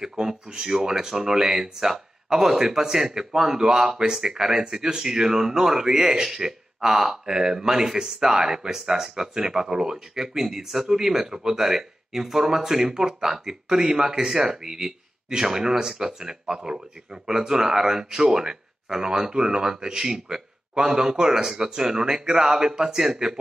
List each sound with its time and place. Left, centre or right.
0.1 s speech: centre
17.3 s speech: centre